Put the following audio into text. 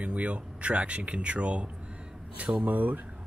Wheel, traction control, tow mode.